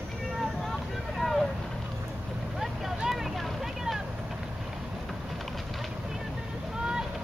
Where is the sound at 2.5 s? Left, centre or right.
Centre.